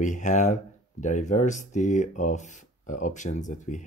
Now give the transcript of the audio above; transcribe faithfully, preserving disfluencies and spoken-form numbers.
We have diversity of uh, options that we